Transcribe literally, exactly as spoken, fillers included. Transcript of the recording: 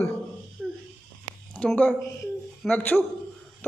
तुमका नकछू।